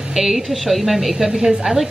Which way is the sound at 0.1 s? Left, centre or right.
Centre.